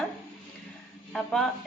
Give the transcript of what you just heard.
അപ്പോൾ.